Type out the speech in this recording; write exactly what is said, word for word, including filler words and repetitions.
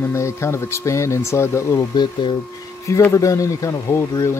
And they kind of expand inside that little bit there. If you've ever done any kind of hole drilling,